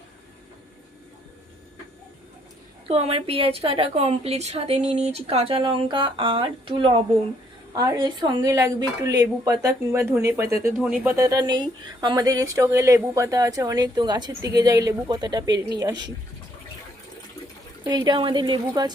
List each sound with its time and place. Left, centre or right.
2.8 s a woman's voice: right
17.8 s a woman's voice: centre